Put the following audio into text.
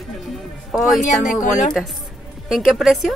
Oh, están muy bonitas. ¿En qué precio?